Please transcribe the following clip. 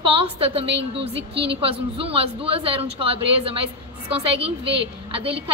Posta também do Zichini com a Zum Zum, as duas eram de calabresa, mas vocês conseguem ver a delicadeza.